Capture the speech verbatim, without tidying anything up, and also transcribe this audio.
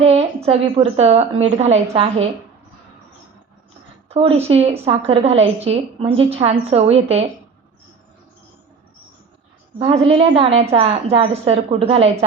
चवीपुरतं मीठ घालायचं आहे. थोडीशी साखर घालायची म्हणजे छान चव येते. भाजलेल्या दाण्याचा जाडसर कूट घालायचा.